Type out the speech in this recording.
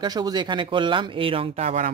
সবুজ এখানে করলাম, এই রংটা আবার।